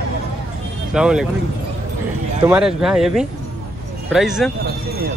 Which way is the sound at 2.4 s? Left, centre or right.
Centre.